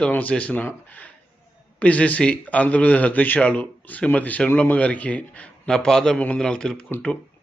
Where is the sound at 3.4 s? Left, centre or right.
Left.